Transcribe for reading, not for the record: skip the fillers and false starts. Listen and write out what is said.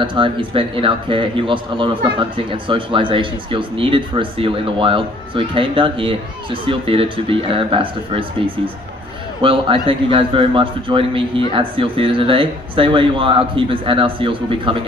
Time he spent in our care, he lost a lot of the hunting and socialization skills needed for a seal in the wild, so he came down here to Seal Theatre to be an ambassador for his species. Well, I thank you guys very much for joining me here at Seal Theatre today. Stay where you are, our keepers and our seals will be coming.